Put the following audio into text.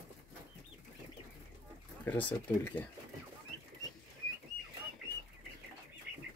Красотульки.